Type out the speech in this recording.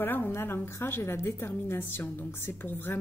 Voilà, on a l'ancrage et la détermination. Donc c'est pour vraiment